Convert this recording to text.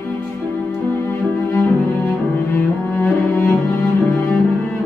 (no speech)